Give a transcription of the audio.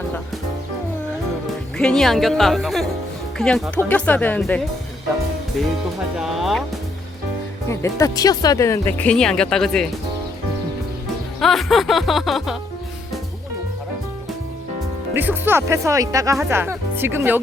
괜히 안겼다. 그냥 토 꼈어야 되는데. 내일 또 하자. 그냥 냈다 튀었어야 되는데 괜히 안겼다, 그지? 우리 숙소 앞에서 이따가 하자. 지금 여기.